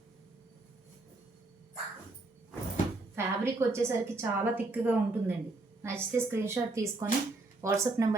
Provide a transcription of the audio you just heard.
Fabric వచ్చేసరికి చాలా థిక్గా ఉంటుందండి. నచ్చితే స్క్రీన్ షాట్ తీసుకొని వాట్సాప్ నెంబర్.